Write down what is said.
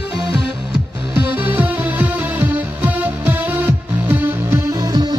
(no speech)